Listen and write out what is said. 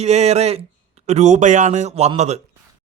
രൂപയാണ് വന്നത്.